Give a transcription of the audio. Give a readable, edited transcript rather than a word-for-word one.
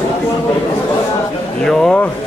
Ja.